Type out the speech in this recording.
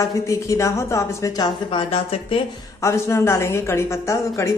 काफ़ी तीखी ना हो तो आप इसमें 4 से 5 डाल सकते हैं। अब इसमें हम डालेंगे कड़ी पत्ता। तो कड़ी